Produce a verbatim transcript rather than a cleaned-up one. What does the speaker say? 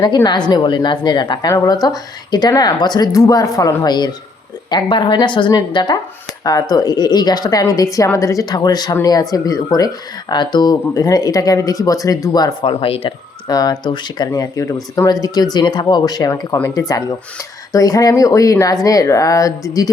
নাকি নাজনে বলে, নাজনে ডাঁটা। কেন বলো তো? এটা না বছরে দুবার ফলন হয় এর, একবার হয় না সজনের ডাঁটা। তো এই গাছটাতে আমি দেখছি আমাদের হচ্ছে ঠাকুরের সামনে আছে উপরে, তো এখানে এটাকে আমি দেখি বছরে দুবার ফল হয় এটার। তো সে কারণে আর কি ওটা বলছি। তোমরা যদি কেউ জেনে থাকো অবশ্যই আমাকে কমেন্টে জানিও। তো এখানে আমি ওই নাজনের দ্বিতীয়।